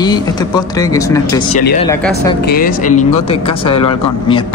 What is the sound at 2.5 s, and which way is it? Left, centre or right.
Speech, left.